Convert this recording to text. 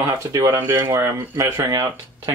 Don't have to do what I'm doing where I'm measuring out 10